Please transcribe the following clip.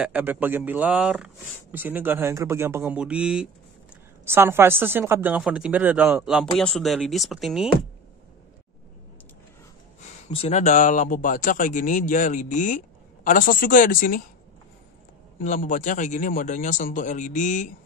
Airbag bagian pilar. Di sini guard hanger bagian pengemudi. Sun visor ini lengkap dengan vanity mirror dan lampu yang sudah LED seperti ini. Di sini ada lampu baca kayak gini, dia LED. Ada sos juga ya di sini. Ini lampu baca kayak gini, modelnya sentuh LED.